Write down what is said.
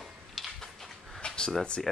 So that's the